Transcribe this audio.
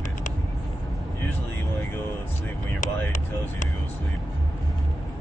Usually you want to go to sleep when your body tells you to go to sleep.